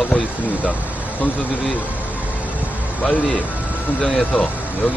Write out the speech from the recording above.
하고 있습니다. 선수들이 빨리 성장해서 여기.